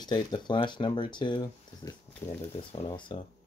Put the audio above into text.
State the Flash number 2. This is the end of this one also.